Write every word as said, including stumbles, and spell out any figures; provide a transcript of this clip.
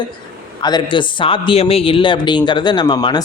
அதற்கு சாத்தியமே இல்லை அப்படிங்கிறத நம்ம மனசு.